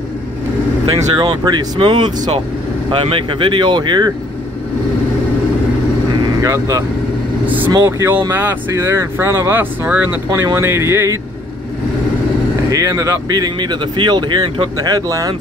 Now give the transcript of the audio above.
Things are going pretty smooth, so I make a video here. Got the smoky old Massey there in front of us. We're in the 2188. He ended up beating me to the field here and took the headland,